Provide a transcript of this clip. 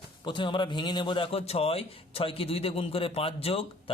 প্রথমে আমরা ভেঙে নেব। দেখো 6, 6কে 2 দিয়ে গুণ করে 5 যোগ।